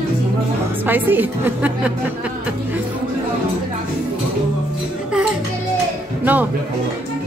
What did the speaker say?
Spicy? No.